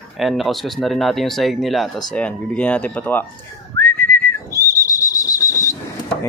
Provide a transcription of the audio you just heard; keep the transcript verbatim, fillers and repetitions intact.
Ayan, nakauskus na rin natin yung sahig nila. Tapos ayan, bibigyan natin patuka.